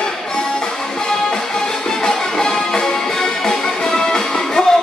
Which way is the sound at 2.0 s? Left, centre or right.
Left.